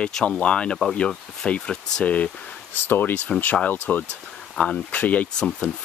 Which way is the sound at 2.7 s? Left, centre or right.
Left.